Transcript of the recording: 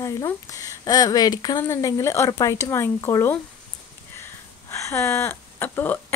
എന്തായാലും മേടിക്കണം എന്നുണ്ടെങ്കിൽ ഉറപ്പായിട്ടും വാങ്ങിക്കോളൂ. അപ്പോൾ.